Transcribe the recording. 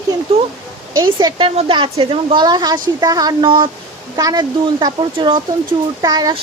কিন্তু এই সেটটার মধ্যে আছে, যেমন গলার হার, সীতাহার, নথ, কানের দুল, তারপর হচ্ছে রতনচূড়, টায়রা।